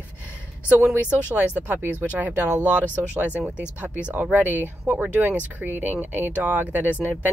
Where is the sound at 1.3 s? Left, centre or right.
Right.